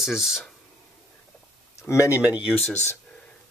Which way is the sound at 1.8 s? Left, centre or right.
Left.